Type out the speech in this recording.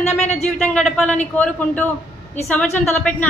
అందమైన జీవితం గడపాలని కోరుకుంటూ ఈ సంవత్సరం తలపెట్టిన.